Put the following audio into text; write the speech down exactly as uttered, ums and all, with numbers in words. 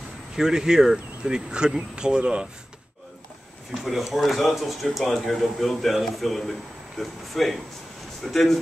Here to here, that he couldn't pull it off. If you put a horizontal strip on here, they'll build down and fill in the, the, the frame. But then